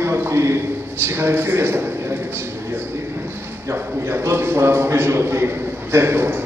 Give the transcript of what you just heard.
Ότι συγχαρητήρια στα παιδιά για τη συλλογή αυτή, που για πρώτη φορά νομίζω ότι δεν το.